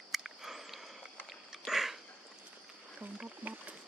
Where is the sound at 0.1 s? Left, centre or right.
Centre.